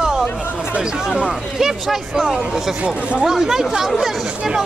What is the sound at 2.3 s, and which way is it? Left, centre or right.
Speech, centre.